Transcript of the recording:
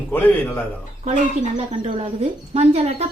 குழவி நல்லா இருக்கும். குழவிக்கு நல்லா கண்ட்ரோல் ஆகுது. மஞ்சள் அட்டை.